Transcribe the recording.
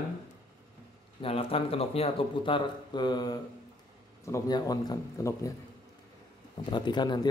Nyalakan knobnya atau putar ke knobnya, on kan knobnya. Nah, perhatikan nanti.